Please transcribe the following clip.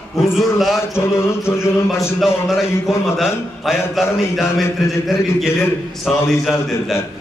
Huzurla çoluğunun çocuğunun başında onlara yük olmadan hayatlarını idame ettirecekleri bir gelir sağlayacağız dediler.